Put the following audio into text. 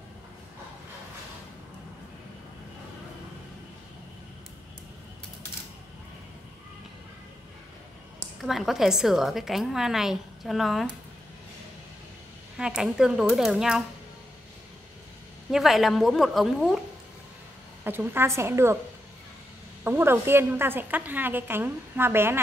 Các bạn có thể sửa cái cánh hoa này cho nó hai cánh tương đối đều nhau. Như vậy là mỗi một ống hút là chúng ta sẽ được, ống hút đầu tiên chúng ta sẽ cắt hai cái cánh hoa bé này.